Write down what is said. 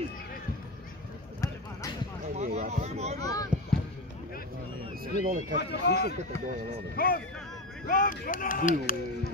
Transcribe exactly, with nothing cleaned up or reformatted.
Nije dole kad si išao petak dole, dole. Bio.